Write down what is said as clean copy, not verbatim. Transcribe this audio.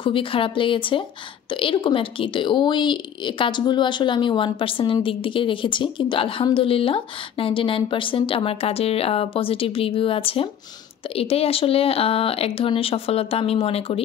খুবই খারাপ লেগেছে। তো এরকম আর কি। তো ওই কাজগুলো আসলে আমি 1%-এর দিক দিকে রেখেছি, কিন্তু আলহামদুলিল্লাহ 99% আমার কাজের পজিটিভ রিভিউ আছে। তো এটাই আসলে এক ধরনের সফলতা আমি মনে করি।